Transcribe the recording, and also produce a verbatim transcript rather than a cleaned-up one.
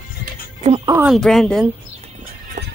Come on, Brandon.